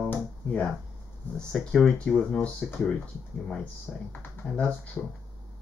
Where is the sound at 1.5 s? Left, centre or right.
Centre.